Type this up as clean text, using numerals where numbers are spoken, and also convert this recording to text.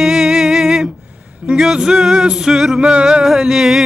Gözü sürmeli.